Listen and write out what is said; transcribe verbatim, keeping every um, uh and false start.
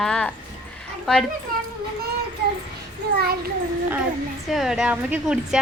അച്ചോടാ, അമ്മയ്ക്ക് കുടിച്ചാ.